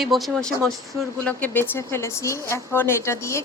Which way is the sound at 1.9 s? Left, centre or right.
Left.